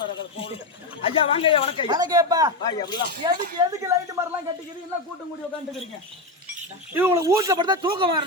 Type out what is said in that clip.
ஐயா வாங்க ஐயா, வணக்கம் ஐயா. வணக்கம்ப்பா. ஐயா, அப்படிதான். எதுக்கு லைட் மாதிரிலாம் கட்டிக்கிறது? என்ன கூட்டம் கூடி உட்காந்துக்கிறீங்க? இவங்களை வீட்டுல படுத்தா தூக்கம்.